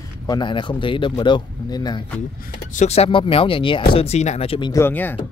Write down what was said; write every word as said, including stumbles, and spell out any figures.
Còn lại là không thấy đâm vào đâu, nên là cứ xước sát móp méo nhẹ nhẹ, sơn xi lại là chuyện bình thường nhá.